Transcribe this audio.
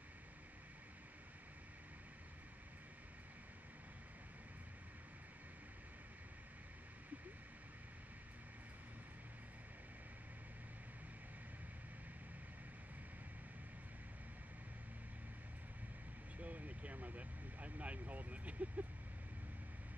Show in the camera that I'm not even holding it.